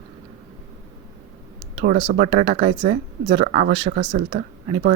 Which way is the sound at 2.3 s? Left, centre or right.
Right.